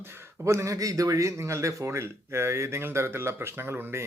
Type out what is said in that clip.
അപ്പോൾ നിങ്ങൾക്ക് ഇതുവഴി നിങ്ങളുടെ ഫോണിൽ ഏതെങ്കിലും തരത്തിലുള്ള പ്രശ്നങ്ങൾ ഉണ്ടെങ്കിൽ